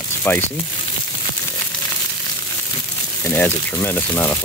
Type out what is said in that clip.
Spicy and adds a tremendous amount of